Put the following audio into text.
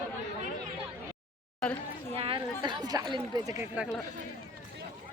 யாரு ஸ்டாலின் பேச்ச கேட்குறாங்களோ?